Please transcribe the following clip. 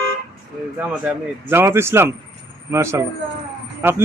জামাত ইসলাম, মাশাআল্লাহ। আপনি?